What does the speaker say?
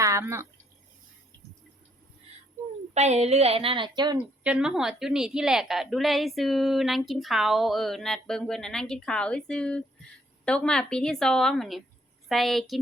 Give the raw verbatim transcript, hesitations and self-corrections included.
ามเนาะ ไปเรื่อยๆนั่นน่ะจนจนมาฮอดจุดนี้ที่แรกอะดูแลซื่อๆนั่งกินข้าวเออนัดเบิ่งเพิ่นน่ะนั่งกินข้าวซื่อๆตกมาปีที่สองบัดนี้ใส่กิน。